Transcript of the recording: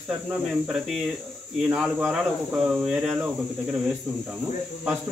తరఫున మేము ప్రతి ఈ 4 వారాలు ఒక్కొక్క ఏరియాలో ఒక్కొక్క దగ్గర వేస్తూ ఉంటాము. ఫస్ట్.